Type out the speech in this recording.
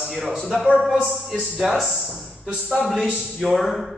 0. So the purpose is just to establish your